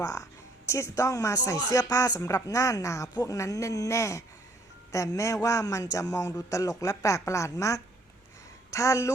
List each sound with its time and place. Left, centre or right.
0.0 s a man's voice: left